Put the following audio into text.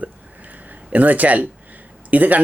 എന്ന് വെച്ചാൽ ഇത്.